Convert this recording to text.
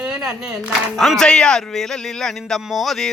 நன்னே நானா. அம்சையார் விரலில் அணிந்த மோதி.